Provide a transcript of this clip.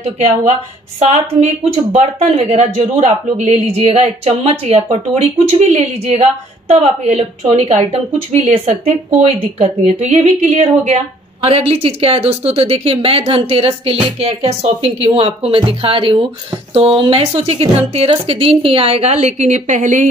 तो क्या हुआ, साथ में कुछ बर्तन वगैरह जरूर आप लोग ले लीजिएगा, एक चम्मच या कटोरी कुछ भी ले लीजिएगा, तब आप इलेक्ट्रॉनिक आइटम कुछ भी ले सकते हैं, कोई दिक्कत नहीं है। तो ये भी क्लियर हो गया। और अगली चीज क्या है दोस्तों, तो देखिए मैं धनतेरस के लिए क्या क्या शॉपिंग की हूँ आपको मैं दिखा रही हूँ। तो मैं सोची कि धनतेरस के दिन ही आएगा, लेकिन ये पहले ही।